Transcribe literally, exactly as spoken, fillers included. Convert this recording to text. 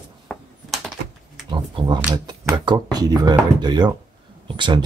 Donc on va remettre la coque qui est livrée avec d'ailleurs. Donc c'est un